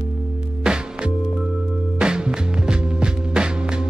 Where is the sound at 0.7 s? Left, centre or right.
Centre.